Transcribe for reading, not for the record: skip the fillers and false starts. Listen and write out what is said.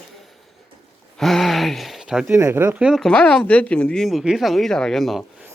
아이, 잘 뛰네. 그래도 그만하면 됐지. 뭐, 니 뭐 그 이상 의 잘하겠노.